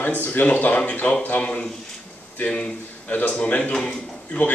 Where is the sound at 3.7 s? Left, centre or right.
Centre.